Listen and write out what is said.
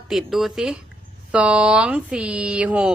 ติดดูสิ 2 4 6